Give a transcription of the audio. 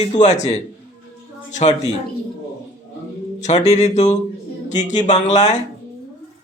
ঋতু আছে? ছটি। ছটি ঋতু কি কি বাংলায়?